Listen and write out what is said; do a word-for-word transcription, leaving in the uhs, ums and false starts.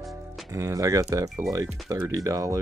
And I got that for like thirty dollars.